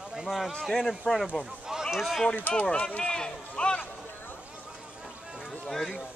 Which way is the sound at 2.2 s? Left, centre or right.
Left.